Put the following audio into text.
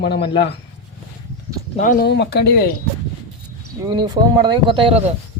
ಮಾಡಮಲ್ಲ, ನಾನು ಮಕ್ಕಂಡಿವೆ. ಇವು ನೀವು ಫೋನ್ ಮಾಡಿದಾಗ ಗೊತ್ತಾಗಿರೋದು.